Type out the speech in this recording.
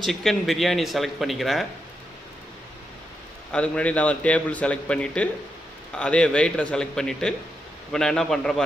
Chicken biryani select பண்ணிக்கிறேன். அதுக்கு முன்னாடி நான் டேபிள் செலக்ட் பண்ணிவிட்டு அதே வெயிட்டரை செலக்ட் பண்ணிவிட்டு இப்போ நான் என்ன பண்ணுறேன்.